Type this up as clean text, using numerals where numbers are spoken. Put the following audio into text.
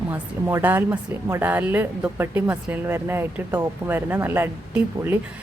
Modal muslin, മൊഡാലിൽ ദുപ്പട്ടി മസ്ലിനിൽ വരുന്നതായിട്ട് ടോപ്പും വരുന്ന നല്ല അടിപൊളി.